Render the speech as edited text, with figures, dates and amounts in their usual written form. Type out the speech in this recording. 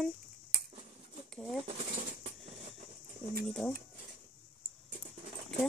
이렇게 입니다. 이렇게.